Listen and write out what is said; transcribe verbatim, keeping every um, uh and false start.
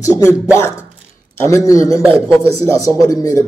Took me back and made me remember a prophecy that somebody made.